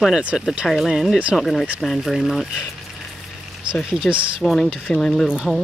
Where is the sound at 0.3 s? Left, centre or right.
Centre.